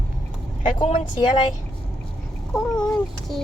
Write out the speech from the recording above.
ไข่กุ้งมันสีอะไร กุ้งสี